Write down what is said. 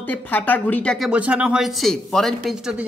ফাটা ঘুড়িটাকে বোঝানো হয়েছে। পরের পেজটাতে।